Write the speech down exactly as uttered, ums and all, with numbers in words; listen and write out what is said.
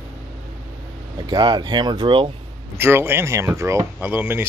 My God, hammer drill. Drill and hammer drill. My little mini.